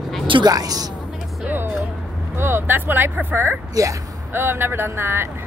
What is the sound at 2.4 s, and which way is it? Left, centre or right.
Speech, right.